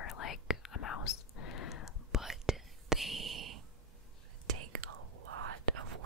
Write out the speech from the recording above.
Like a mouse, but they take a lot of